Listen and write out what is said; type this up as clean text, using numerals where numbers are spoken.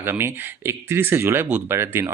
আগামী 31শে জুলাই বুধবারের দিন।